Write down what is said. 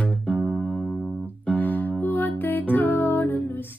What they don't understand.